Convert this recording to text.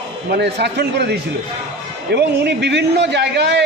মানে সাসপেন্ড করে দিয়েছিল এবং উনি বিভিন্ন জায়গায়।